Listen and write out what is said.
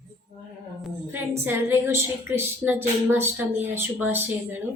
Friends, ಎಲ್ರಿಗೂ ಶ್ರೀಕೃಷ್ಣ ಜನ್ಮಾಷ್ಟಮಿಯ ಶುಭಾಶಯಗಳು.